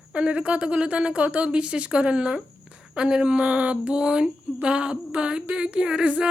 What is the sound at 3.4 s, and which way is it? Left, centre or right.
Speech, right.